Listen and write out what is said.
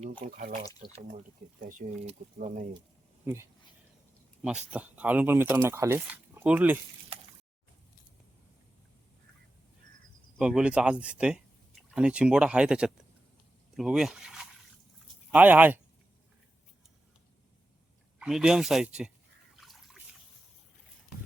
पण खायला वाटतं 100%, त्याशिवाय कुठला नाही. मस्त खालून पण मित्रांनो खाली कुर्ली बगोलीचा आज दिसतंय आणि चिंबोडा आहे त्याच्यात. तर बघूया. हाय हाय, मीडियम साईजचे.